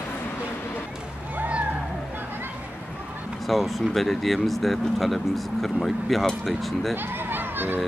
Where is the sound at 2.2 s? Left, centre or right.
Right.